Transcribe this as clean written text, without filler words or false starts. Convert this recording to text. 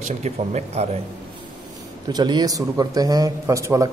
के फॉर्म में आ रहे हैं। तो चलिए शुरू करते हैं। फर्स्ट वाला।